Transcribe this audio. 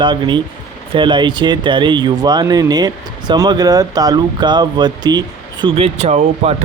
લાગણી ફેલાઈ છે, ત્યારે યુવાનને સમગ્ર તાલુકા વતી શુભેચ્છાઓ પાઠ.